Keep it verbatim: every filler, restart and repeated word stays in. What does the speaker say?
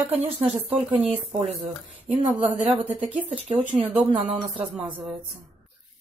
Я, конечно же, столько не использую. Именно благодаря вот этой кисточке очень удобно она у нас размазывается.